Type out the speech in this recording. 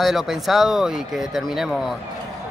De lo pensado y que terminemos.